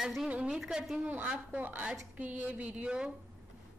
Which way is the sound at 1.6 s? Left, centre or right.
Right.